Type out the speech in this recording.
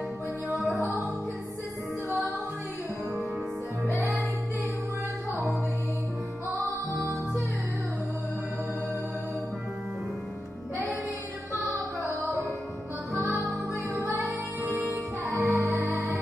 When your home consists of only you, is there anything worth holding on to? Maybe tomorrow my heart will awaken.